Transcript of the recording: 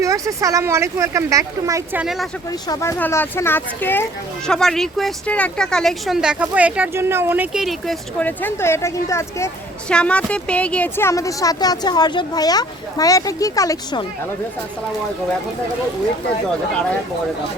Viewers, আসসালামু আলাইকুম, welcome back to my channel. আশা করি সবাই ভালো আছেন। আজকে সবার রিকোয়েস্টের একটা কালেকশন দেখাবো। এটার জন্য অনেকেই রিকোয়েস্ট করেছেন, তো এটা কিন্তু আজকে শ্যামাতে পেয়ে গিয়েছি। আমাদের সাথে আছে হরজত ভাইয়া। ভাইয়া, এটা কি collection? Hello viewers, আসসালামু আলাইকুম। এখন দেখাবো ওয়েটলেস জর্জেট, 2.5 হাত বহরের কাপড়।